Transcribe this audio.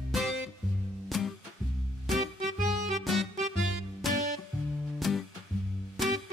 (no speech)